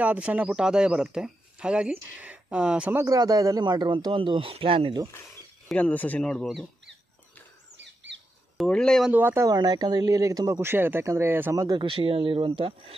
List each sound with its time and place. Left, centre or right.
0.0 s speech: centre
3.1 s speech: right
5.8 s speech: centre
6.4 s speech: centre
8.6 s speech: centre
9.1 s speech: right
9.5 s speech: right
11.5 s speech: right
11.8 s speech: right